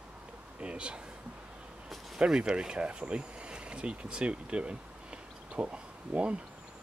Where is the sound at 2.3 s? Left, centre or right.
Centre.